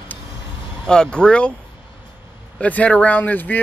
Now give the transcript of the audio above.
Grill. Let's head around this vehicle.